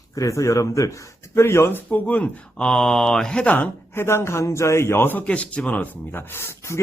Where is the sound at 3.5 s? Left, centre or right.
Left.